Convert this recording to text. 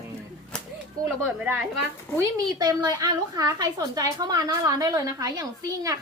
กู้ระเบิดไม่ได้ใช่ปะอุ้ยมีเต็มเลยอ่ะลูกค้าใครสนใจเข้ามาหน้าร้านได้เลยนะคะ อย่างซิ่งอะ